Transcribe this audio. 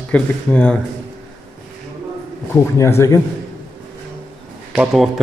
Кірдік, міне, кухнясы екен. Потолок.